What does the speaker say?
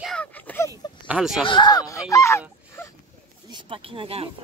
Alza. È Nico. Gli spacchi una gamba.